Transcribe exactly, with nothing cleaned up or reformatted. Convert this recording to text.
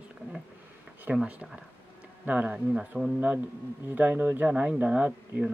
とかね、してましたから。だから今そんな時代のじゃないんだなっていうの。